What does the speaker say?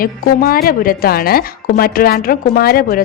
കുമാരപുരത്താണ്. Trivandrum കുമാരപുരത്ത്.